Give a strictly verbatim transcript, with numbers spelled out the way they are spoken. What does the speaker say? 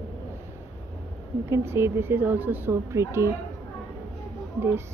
You can see this is also so pretty. This.